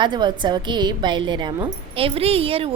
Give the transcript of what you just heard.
ఉత్సవకి బయలుదేరాము. Every year.